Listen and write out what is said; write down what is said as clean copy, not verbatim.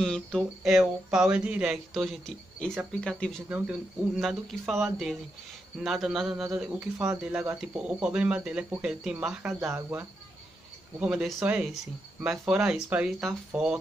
Quinto é o PowerDirector, gente. Esse aplicativo, gente, não tem nada o que falar dele. Nada, nada, nada o que falar dele agora. Tipo, o problema dele é porque ele tem marca d'água. O problema dele só é esse. Mas fora isso, para editar foto.